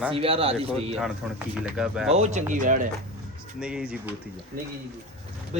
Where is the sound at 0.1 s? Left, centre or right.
Right.